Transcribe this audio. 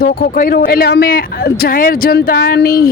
ધોખો કર્યો એટલે અમે જાહેર જનતાની.